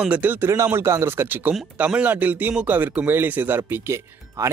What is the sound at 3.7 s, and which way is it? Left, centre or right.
Speech, right.